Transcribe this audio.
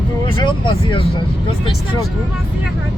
Było, że on ma zjeżdżać. Gostek w szoku. Myślę, że ma zjechać.